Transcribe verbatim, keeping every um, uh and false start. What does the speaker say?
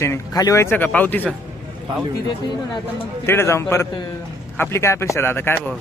खाली व्हायचं का पावतीचा? पावती देते ना आता मग. तिकडे जाऊन परत. आपली काय अपेक्षा दादा, काय भाव?